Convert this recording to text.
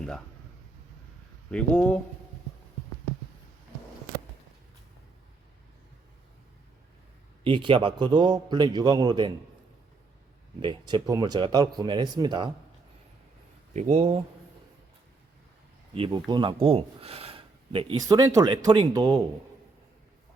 그리고 이 기아 마크도 블랙 유광으로 된 제품을 제가 따로 구매를 했습니다. 그리고 이 부분하고 이 쏘렌토 레터링도.